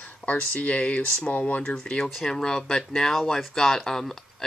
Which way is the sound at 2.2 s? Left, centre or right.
Centre.